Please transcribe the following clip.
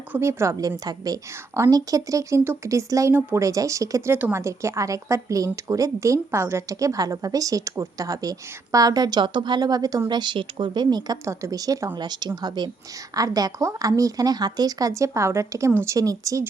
খুবই প্রবলেম থাকবে। অনেক ক্ষেত্রে কিন্তু ক্রিজ লাইনও পড়ে যায়, সেক্ষেত্রে তোমাদেরকে আরেকবার ব্লেন্ড করে দেন পাউডারটাকে ভালোভাবে সেট করতে হবে। পাউডার যত ভালোভাবে তোমরা সেট করবে, মেকআপ তত বেশি লং লাস্টিং হবে। আর দেখো, আমি এখানে হাতের কাজে পাউডারটাকে মুছে নিচ্ছি।